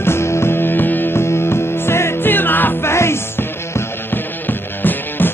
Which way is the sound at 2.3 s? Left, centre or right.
Left.